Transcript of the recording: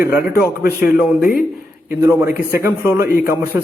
Ready to occupy stage లో ఉంది. ఇందులో మనకి సెకండ్ ఫ్లోర్ లో ఈ కమర్షియల్.